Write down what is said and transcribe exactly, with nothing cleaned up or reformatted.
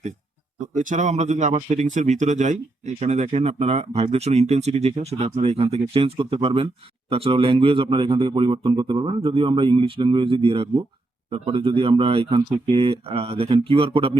তো এছাড়াও আমরা যদি আবার সেটিংসের ভিতরে যাই, এখানে দেখেন আপনারা ভাইব্রেশন ইন্টেন্সিটি যেটা, সেটা আপনারা এখান থেকে চেঞ্জ করতে পারবেন। তাছাড়াও ল্যাঙ্গুয়েজ আপনারা এখান থেকে পরিবর্তন করতে পারবেন, যদিও আমরা ইংলিশ ল্যাঙ্গুয়েজই দিয়ে রাখবো। তারপরে যদি আমরা এখান থেকে দেখেন কিউআর কোড আপনি।